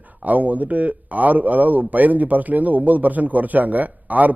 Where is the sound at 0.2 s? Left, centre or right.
Right.